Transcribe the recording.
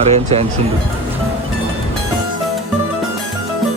മറിയാൻ chance ഉണ്ട്.